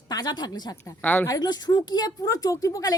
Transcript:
তাজা থাকলে শাকটা। আর এগুলো শুকিয়ে পুরো চকরি পোকা।